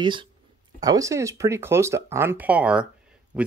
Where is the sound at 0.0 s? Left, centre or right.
Centre.